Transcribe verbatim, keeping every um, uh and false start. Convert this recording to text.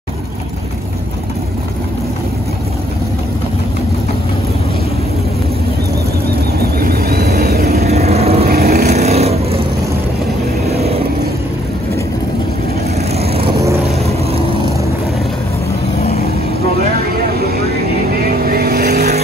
So there he is, the three D Man Pacemaker.